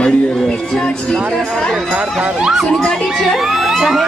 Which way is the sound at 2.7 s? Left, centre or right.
Centre.